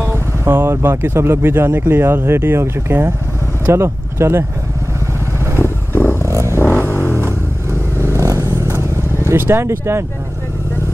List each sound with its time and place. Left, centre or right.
0.0 s speech: right
5.6 s vehicle: left
6.2 s vehicle: right
8.0 s vehicle: right
9.3 s speech: right